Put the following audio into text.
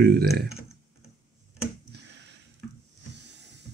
There.